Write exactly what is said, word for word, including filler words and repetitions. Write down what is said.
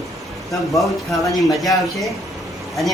તો બહુ જ ખાવાની મજા આવશે. અને.